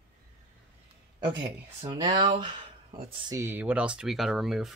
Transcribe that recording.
Okay, so now, let's see, what else do we gotta remove?